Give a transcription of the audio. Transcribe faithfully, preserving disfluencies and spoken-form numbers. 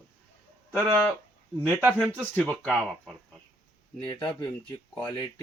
तर अ, नेटाफेमचंच ठिबक का वापरतात? नेटाफिमची क्वालिटी.